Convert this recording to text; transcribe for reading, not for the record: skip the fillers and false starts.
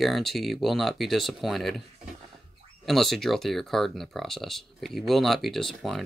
Guarantee you will not be disappointed, unless you drill through your card in the process. But you will not be disappointed.